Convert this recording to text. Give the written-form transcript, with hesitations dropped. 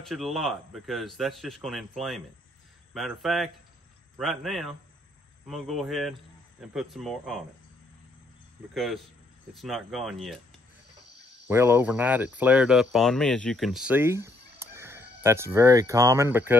Touch it a lot because that's just going to inflame it. Matter of fact, right now, I'm going to go ahead and put some more on it because it's not gone yet. Well, overnight it flared up on me, as you can see. That's very common because